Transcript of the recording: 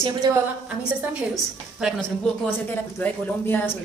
Siempre llevaba a mis extranjeros para conocer un poco acerca de la cultura de Colombia, sobre